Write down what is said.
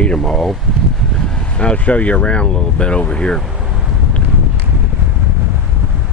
Them all. I'll show you around a little bit over here.